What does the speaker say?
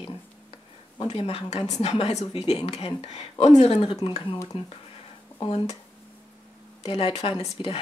Und wir machen ganz normal, so wie wir ihn kennen, unseren Rippenknoten. Und der Leitfaden ist wieder